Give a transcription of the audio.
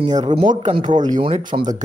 A remote control unit from the